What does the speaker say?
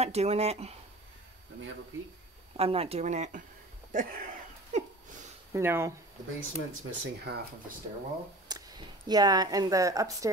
Not doing it. Let me have a peek. I'm not doing it. No. The basement's missing half of the stairwell. Yeah, and the upstairs.